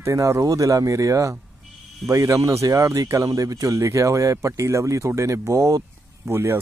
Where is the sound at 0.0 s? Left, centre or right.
Right.